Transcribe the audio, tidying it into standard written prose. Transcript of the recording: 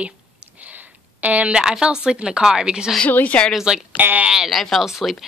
And I fell asleep in the car because I was really tired. I was like, eh, and I fell asleep.